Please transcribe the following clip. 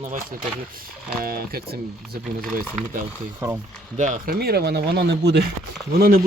Бачите, теж, як це забув, називається метал той. Хром. Да, хроміровано, воно не буде.